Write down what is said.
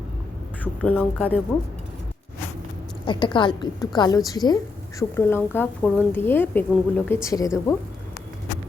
শুকনো লঙ্কা দেবো, একটু কালো জিরে, শুকনো লঙ্কা ফোড়ন দিয়ে বেগুনগুলোকে ছেড়ে দেবো।